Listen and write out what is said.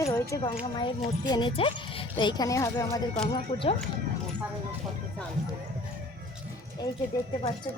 রয়েছে গঙ্গা মায়ের মূর্তি এনেছে, তো এইখানে হবে আমাদের গঙ্গা পুজো। এই যে দেখতে পাচ্ছ।